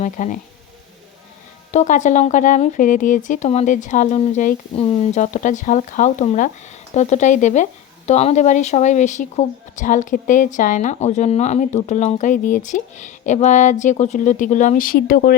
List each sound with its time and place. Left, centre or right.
0.0 s speech: left
1.7 s speech: left